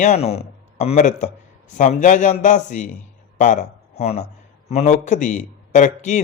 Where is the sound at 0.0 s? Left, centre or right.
Left.